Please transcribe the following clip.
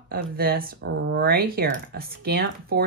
Of this right here, a scant 4